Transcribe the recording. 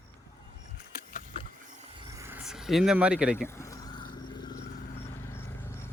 இந்த மாதிரி கிடைக்கும்.